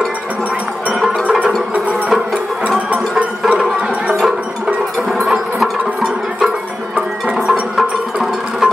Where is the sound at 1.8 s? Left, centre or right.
Centre.